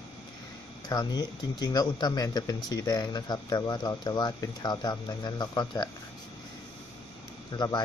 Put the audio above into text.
คราวนี้จริงๆแล้วอุลตร้าแมนจะเป็นสีแดงนะครับ แต่ว่าเราจะวาดเป็นขาวดำดังนั้นเราก็จะ ระบาย